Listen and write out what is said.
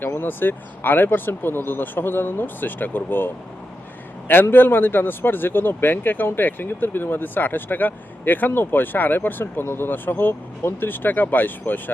কেমন আছে 2.5% প্রণোদনা সহ জানানোর চেষ্টা করব। NBL money transfer যে কোনো ব্যাংক অ্যাকাউন্টে 1 রিঙ্গিতের বিনিময় দিচ্ছে 28 টাকা 51 পয়সা, 2.5% প্রণোদনা সহ 29 টাকা 22 পয়সা।